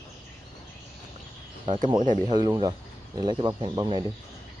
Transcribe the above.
Cái mũi này bị hư luôn rồi. Thì lấy cái bông này đi.